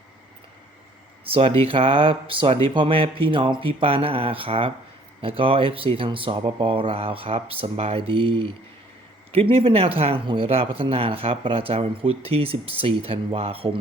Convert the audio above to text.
สวัสดีครับ สวัสดีพ่อแม่พี่น้องพี่ป้าน้าอาครับ แล้วก็ FC ทางสปปลาวครับสบายดี คลิปนี้เป็นแนวทางหวยลาวพัฒนานะครับ ประจำวันพุธที่ 14 ธันวาคม